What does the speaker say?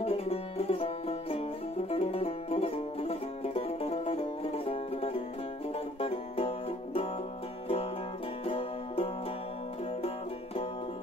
(no speech)